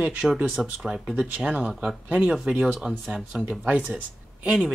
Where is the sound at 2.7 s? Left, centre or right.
Centre.